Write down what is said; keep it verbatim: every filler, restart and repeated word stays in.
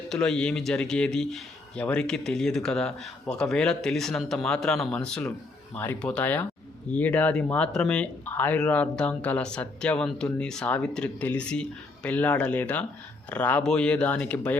భవిష్యత్తులో ఏమి జరిగేది ఎవరికీ తెలియదు కదా! ఒకవేళ తెలిసినంత మాత్రాన మనసులు మారిపోతాయా? ఏడాది మాత్రమే ఆయుర్దాయం కల సత్యవంతుణ్ణి సావిత్రి తెలిసి పెళ్ళాడలేదా? రాబోయేదానికి భయ.